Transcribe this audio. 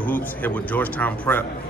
Hoops here with Georgetown Prep.